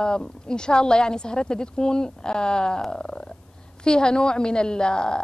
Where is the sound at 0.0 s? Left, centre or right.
Centre.